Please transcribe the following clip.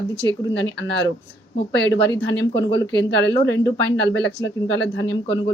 లబ్ధి చేకూరిందని అన్నారు. 37 వరి ధాన్యం కొనుగోలు కేంద్రాలలో 2.40 లక్షల క్వింటాల ధాన్యం కొనుగోలు.